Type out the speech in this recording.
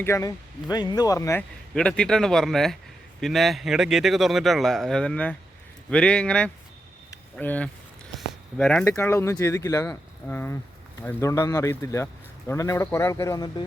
എനിക്കാണ് ഇവ ഇന്ന് പറഞ്ഞേ, ഇവിടെ എത്തിയിട്ടാണ് പറഞ്ഞേ. പിന്നെ ഇവിടെ ഗേറ്റൊക്കെ തുറന്നിട്ടാണുള്ളത്. അത് തന്നെ ഇവർ ഇങ്ങനെ വരാണ്ടിരിക്കാനുള്ള ഒന്നും ചെയ്തിട്ടില്ല. എന്തുകൊണ്ടാണെന്ന് അറിയത്തില്ല. അതുകൊണ്ട് തന്നെ ഇവിടെ കുറേ ആൾക്കാർ വന്നിട്ട്.